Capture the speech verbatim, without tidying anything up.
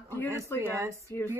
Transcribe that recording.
Beautifully S B S. Done. Beautifully.